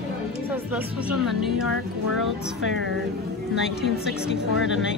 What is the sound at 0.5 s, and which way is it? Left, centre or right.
A woman's voice, centre.